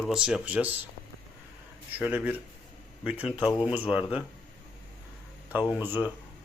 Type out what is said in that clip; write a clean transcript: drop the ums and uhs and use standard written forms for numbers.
Çorbası yapacağız. Şöyle bir bütün tavuğumuz vardı. Tavuğumuzu